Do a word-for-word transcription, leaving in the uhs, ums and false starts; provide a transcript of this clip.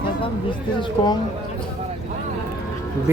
বিশ তিরিশ কম।